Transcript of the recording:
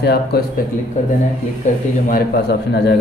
आपको इस पर क्लिक कर देना है। क्लिक करते ही जो हमारे पास ऑप्शन आ जाएगा।